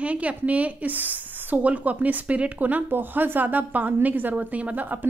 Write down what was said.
हैं कि अपने इस सोल को, अपने स्पिरिट को ना बहुत ज़्यादा बांधने की ज़रूरत नहीं है, मतलब अपने।